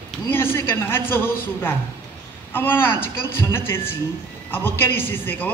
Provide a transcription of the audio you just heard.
有影世间人爱做好事啦，啊，我若一工存遐济钱，也无叫你实势共我。